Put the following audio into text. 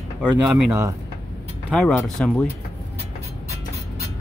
Or no, I mean a tie rod assembly.